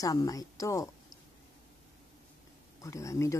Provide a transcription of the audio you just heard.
3枚と、これは緑。